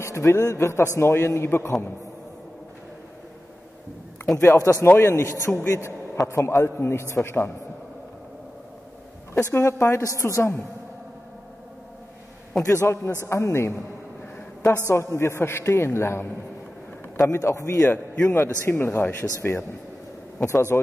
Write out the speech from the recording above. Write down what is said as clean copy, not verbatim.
Will, wird das Neue nie bekommen. Und wer auf das Neue nicht zugeht, hat vom Alten nichts verstanden. Es gehört beides zusammen. Und wir sollten es annehmen. Das sollten wir verstehen lernen, damit auch wir Jünger des Himmelreiches werden. Und zwar